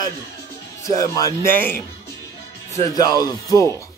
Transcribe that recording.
Said my name since I was a fool.